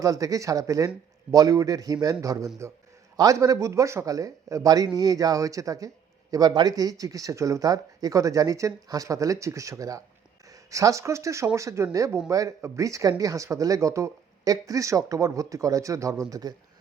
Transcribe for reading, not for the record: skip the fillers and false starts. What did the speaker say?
হাসপাতাল থেকে ছাড়া পেলেন বলিউডের হিম্যান ধর্মেন্দ্র। আজ মানে বুধবার সকালে বাড়ি নিয়ে যাওয়া হয়েছে তাকে। এবার বাড়িতেই চিকিৎসা চলবে তার, একথা জানিয়েছেন হাসপাতালের চিকিৎসকেরা। শ্বাসকষ্টের সমস্যার জন্য মুম্বাইয়ের ব্রিচ ক্যান্ডি হাসপাতালে গত 31শে অক্টোবর ভর্তি করা হয়েছিল ধর্মেন্দ্রকে।